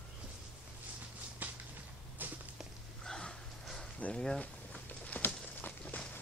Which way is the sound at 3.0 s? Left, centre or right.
Centre.